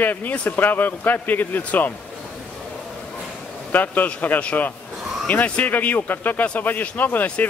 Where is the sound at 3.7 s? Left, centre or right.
Left.